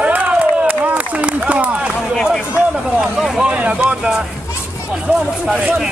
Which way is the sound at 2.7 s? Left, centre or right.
Centre.